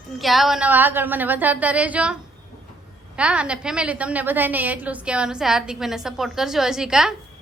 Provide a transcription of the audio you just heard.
કે આવા નવા આગળ મને વધારતા રહેજો. હા, અને ફેમિલી, તમને બધાને એટલું જ કહેવાનું છે, હાર્દિકભાઈને સપોર્ટ કરજો હજી કા.